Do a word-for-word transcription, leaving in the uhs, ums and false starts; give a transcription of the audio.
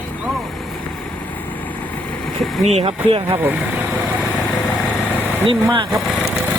นี่ครับเครื่องครับผม นิ่มมากครับ